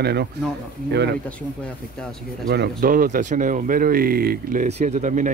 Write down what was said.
¿No? No, ninguna habitación fue afectada, así que gracias a Dios. Bueno, dos dotaciones de bomberos y le decía yo también.